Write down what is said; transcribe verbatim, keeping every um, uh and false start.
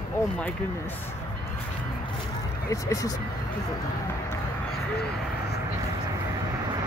Oh my goodness. It's, it's just.